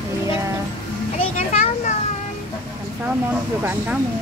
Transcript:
Iya. Ada ikan salmon. Ikan salmon kesukaan kamu.